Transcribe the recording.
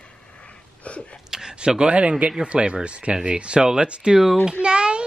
So go ahead and get your flavors, Kennedy. So let's do... Can I?